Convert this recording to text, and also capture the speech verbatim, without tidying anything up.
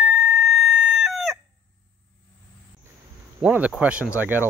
One of the questions I get a